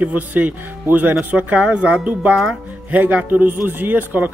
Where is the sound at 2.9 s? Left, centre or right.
Centre.